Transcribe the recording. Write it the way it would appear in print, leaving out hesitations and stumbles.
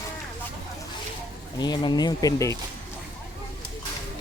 อันนี้มันเป็นเด็ก